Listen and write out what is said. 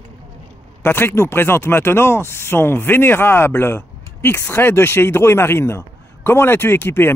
Patrick nous présente maintenant son vénérable X-Ray de chez Hydro et Marine. Comment l'as-tu équipé,